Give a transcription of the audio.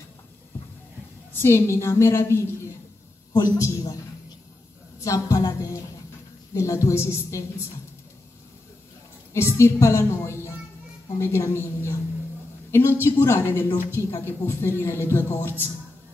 Semina meraviglie, coltivale, zappa la terra della tua esistenza, estirpa la noia come gramigna e non ti curare dell'ortica che può ferire le tue corse.